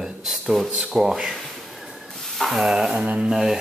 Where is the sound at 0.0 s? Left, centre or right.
Centre.